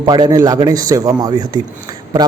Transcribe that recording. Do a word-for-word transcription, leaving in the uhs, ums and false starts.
પાડ્યાની લાગણી સેવવામાં આવી હતી.